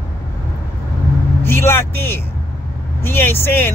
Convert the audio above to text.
He locked in. He ain't saying